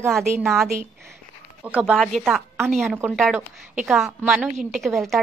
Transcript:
అది నాది ఒక బాధ్యత అని అనుకుంటాడు. ఇక మను ఇంటికి వెళ్తాడు.